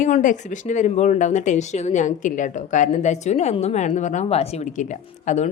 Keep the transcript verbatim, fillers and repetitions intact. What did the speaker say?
കൊണ്ട് എക്സിബിഷന് വരുമ്പോൾ ഉണ്ടാകുന്ന ടെൻഷനൊന്നും ഞങ്ങൾക്കില്ല കേട്ടോ. കാരണം ദച്ചുവിന് ഒന്നും വേണമെന്ന് പറഞ്ഞാൽ വാശി പിടിക്കില്ല. അതുകൊണ്ട്.